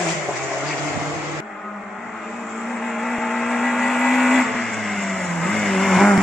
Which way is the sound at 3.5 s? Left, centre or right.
Centre.